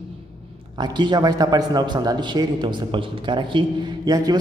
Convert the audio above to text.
Aqui já vai estar aparecendo a opção da lixeira, então você pode clicar aqui. E aqui